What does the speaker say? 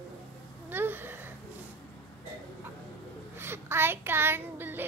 I can't believe.